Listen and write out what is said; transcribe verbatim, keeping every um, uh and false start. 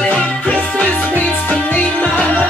Christmas beats beneath my.